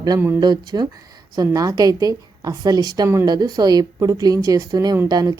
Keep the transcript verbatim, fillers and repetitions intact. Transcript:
ఉండొచ్చు. సో నాకైతే అస్సలు ఇష్టం ఉండదు. సో ఎప్పుడు క్లీన్ చేస్తూనే ఉంటాను.